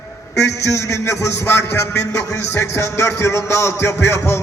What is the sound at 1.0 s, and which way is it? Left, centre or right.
Speech, left.